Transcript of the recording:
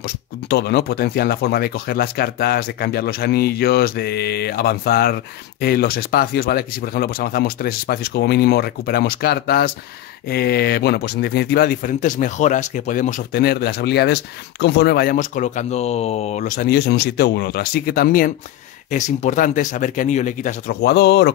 Pues todo, ¿no? Potencian la forma de coger las cartas, de cambiar los anillos, de avanzar los espacios, ¿vale? Aquí si por ejemplo pues avanzamos tres espacios como mínimo recuperamos cartas. Bueno, pues en definitiva diferentes mejoras que podemos obtener de las habilidades conforme vayamos colocando los anillos en un sitio u en otro. Así que también es importante saber qué anillo le quitas a otro jugador o